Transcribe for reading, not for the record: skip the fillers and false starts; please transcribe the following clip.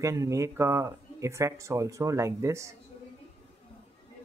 Can make effects also like this.